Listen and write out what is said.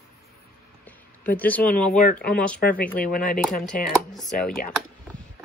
But this one will work almost perfectly when I become tan. So yeah.